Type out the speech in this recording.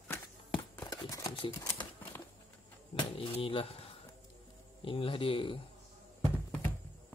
Okay, dan inilah dia.